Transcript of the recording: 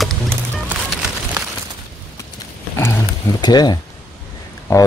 이렇게.